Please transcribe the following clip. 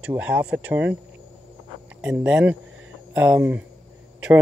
To half a turn, and then turn.